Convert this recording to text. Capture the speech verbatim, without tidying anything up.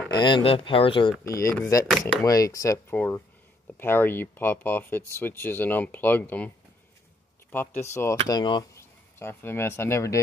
And the powers are the exact same way, except for the power you pop off, it switches and unplug them. Pop this little thing off. Sorry for the mess. I never did.